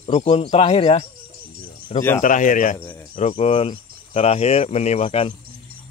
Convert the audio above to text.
Rukun terakhir ya. Rukun terakhir ya. Rukun terakhir menewahkan.